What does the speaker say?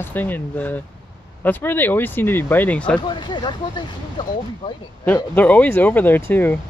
And that's where they always seem to be biting. So I was going to say, that's what they seem to all be biting. They're always over there too.